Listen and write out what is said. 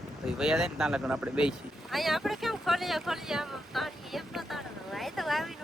તો એ વયા જાય ને ત્યાં લગન આપણે બેસી. અહીંયા આપણે કેમ ખોલીએ ખોલીએ આમ તાણીએ, એમ ન તાણવાનું. આ તો આવીને.